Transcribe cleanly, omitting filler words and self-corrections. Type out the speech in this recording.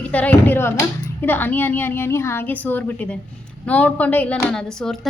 ಈ ಥರ ಇಟ್ಟಿರುವಾಗ ಇದು ಹನಿ ಹನಿ ಹನಿ ಹನಿ ಹಾಗೆ ಸೋರ್ಬಿಟ್ಟಿದೆ. ನೋಡಿಕೊಂಡೇ ಇಲ್ಲ ನಾನು ಅದು ಸೋರ್ತಾ.